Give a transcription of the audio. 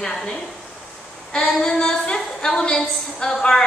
Happening. And then the fifth element of our